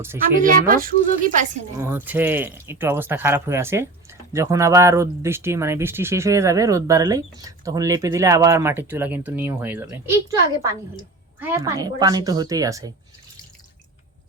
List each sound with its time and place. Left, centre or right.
0.3 s speech: right
1.8 s speech: centre
11.3 s speech: centre